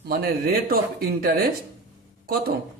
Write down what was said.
মানে rate of interest কত?